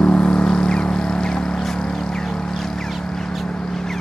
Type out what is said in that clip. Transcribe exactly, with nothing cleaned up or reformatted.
(no speech)